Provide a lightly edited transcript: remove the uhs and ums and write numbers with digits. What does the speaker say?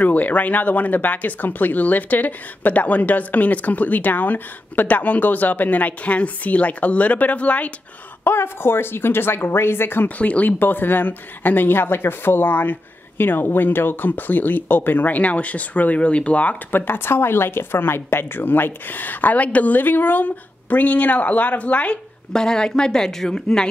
Through it. Right now the one in the back is completely lifted, but that one does, I mean, it's completely down, but that one goes up and then I can see like a little bit of light. Or of course you can just like raise it completely, both of them, and then you have like your full on, you know, window completely open. Right now it's just really, really blocked, but that's how I like it for my bedroom. Like, I like the living room bringing in a lot of light, but I like my bedroom nice.